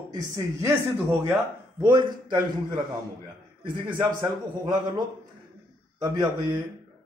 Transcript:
इससे ये सिद्ध हो गया, वो एक टेलीफोन की तरह काम हो गया। इस तरीके से आप सेल को खोखला कर लो, तभी आपका ये।